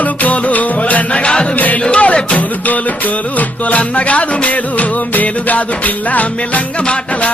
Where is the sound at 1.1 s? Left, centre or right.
Left.